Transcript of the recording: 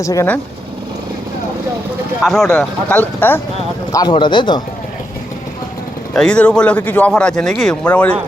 সেখানে 18 টাকা কাল, হ্যাঁ 18 টাকা, তাই তো? ঈদের উপলক্ষে কিছু অফার আছে নাকি মোটামুটি?